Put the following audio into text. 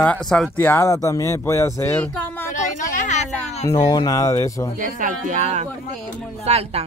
Salteada también puede hacer. Sí, cama, pero ahí no las hacen. No, nada de eso. Ya salteada. Saltan.